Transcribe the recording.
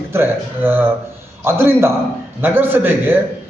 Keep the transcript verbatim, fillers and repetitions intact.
ಇದ್ದರೆ ಅದರಿಂದ ನಗರಸಭೆಗೆ.